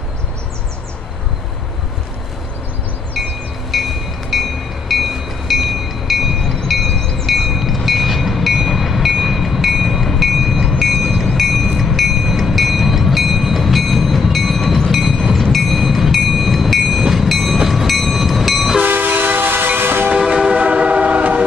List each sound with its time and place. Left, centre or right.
3.2 s wind chime: centre
3.7 s train: centre
6.7 s wind chime: centre
7.3 s train: centre
15.3 s vehicle: centre
17.0 s train: centre
18.9 s train: right
20.2 s train: right